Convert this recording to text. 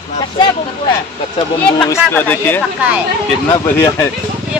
कच्चा बम्बू है। कच्चा बम्बू, इसको देखिए कितना बढ़िया है। ये।